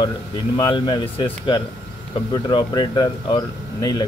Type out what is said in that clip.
और भीनमाल में विशेषकर कंप्यूटर ऑपरेटर और नहीं लग।